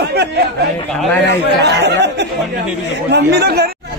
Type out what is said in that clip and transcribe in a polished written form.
Mummy तो.